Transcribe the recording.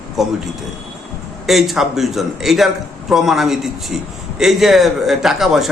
কমিটিতে, এই 26 জন। এইটার প্রমাণ আমি দিচ্ছি। এই যে টাকা পয়সা।